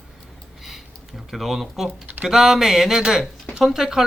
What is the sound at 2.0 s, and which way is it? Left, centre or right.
Speech, right.